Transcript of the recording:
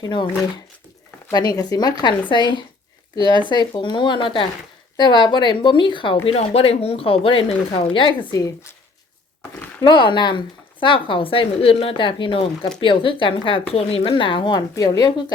พี่น้องนี่ บัดนี้ก็สิมาคั่นใส่เกลือใส่ผงนัวเนาะจ้ะแต่ว่าบ่ได้บ่มีข้าวพี่น้องบ่ได้หุงข้าวบ่ได้นึ่งข้าวยายก็สิ รอเอาน้ำซาวข้าวใส่มื้ออื่นเนาะจ้ะพี่น้องกับเปรี้ยวคือกันค่ะช่วงนี้มันหนาร้อนเปรี้ยวเลี้ยวคือกัน